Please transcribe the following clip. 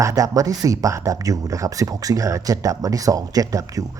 8 ดับมาที่ 4 8 ดับอยู่นะครับ16 สิงหา 7 ดับมาที่ 2 7 ดับอยู่